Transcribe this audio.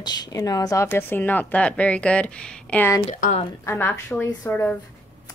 Which, you know, is obviously not that very good. And I'm actually sort of